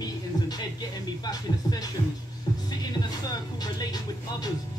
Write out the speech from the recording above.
Meetings and Ed getting me back in the sessions. Sitting in a circle relating with others.